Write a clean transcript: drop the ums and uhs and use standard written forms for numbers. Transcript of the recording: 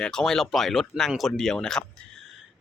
เขาให้เราปล่อยรถนั่งคนเดียวนะครับ